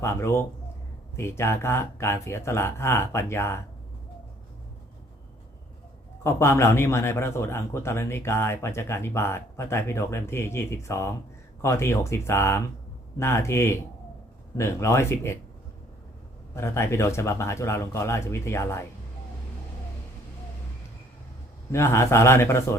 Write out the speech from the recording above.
ความรู้ 4จาคะการเสียสละ 5ปัญญา ข้อความเหล่านี้มาในพระสูตรอังคุตตรนิกาย ปัญจกนิบาตพระไตรปิฎกเล่มที่ 22 ข้อที่ 63 หน้าที่ 111 พระไตรปิฎกฉบับมหาจุฬาลงกรณราชวิทยาลัย เนื้อหาสาระในพระสูตร